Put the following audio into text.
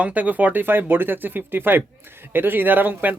Long থাকবে 45, body থাকছে 55। এটা হচ্ছে ইনার এবং প্যান্ট।